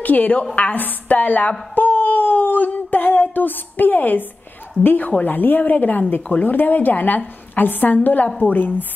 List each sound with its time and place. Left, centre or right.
0.0 s a woman's voice: left
1.8 s a sound: left
4.8 s a woman's voice: left